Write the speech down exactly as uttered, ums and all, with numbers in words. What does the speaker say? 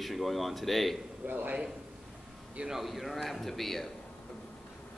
Going on today. Well, I, you know, you don't have to be a, a